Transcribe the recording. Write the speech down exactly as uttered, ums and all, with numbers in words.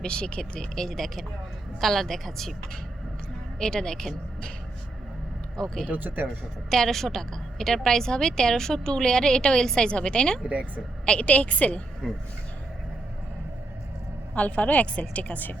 সেক্ষেত্রে এই যে দেখেন, কালার দেখাচ্ছি, এটা দেখেন। ওকে, এটা হচ্ছে তেরোশো টাকা। তেরোশো টাকা এটার প্রাইস হবে, তেরোশো, টু লেয়ারে। এটাও এল সাইজ হবে, তাই না? এটা এক্সেল। এটা এক্সেল। হুম। আলফারও এক্সেল, ঠিক আছে।